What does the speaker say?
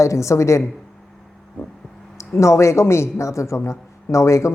ถึงสวีเดน นอร์เวย์ก็มีนะครับท่านผู้ชมนะนอร์เวย์ก็